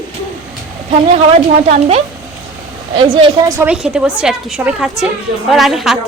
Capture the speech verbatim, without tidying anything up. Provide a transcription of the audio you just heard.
ফ্যানের হাওয়ায় ধোঁয়া টানবে। এই যে এখানে সবাই খেতে বসছে আর কি, সবাই খাচ্ছে। এবার আমি হাত।